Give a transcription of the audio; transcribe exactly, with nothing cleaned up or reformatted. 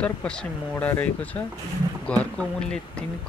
उत्तर पश्चिम मोडा रहेको छ। घरको मूल्य तीन।